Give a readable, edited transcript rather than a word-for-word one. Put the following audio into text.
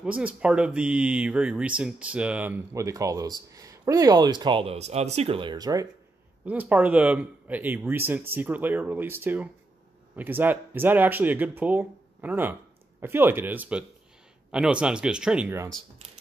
Wasn't this part of the very recent, what do they call those? What do they always call those? The Secret Lairs, right? Wasn't this part of a recent Secret Lair release too? Like, is that actually a good pull? I don't know. I feel like it is, but I know it's not as good as Training Grounds.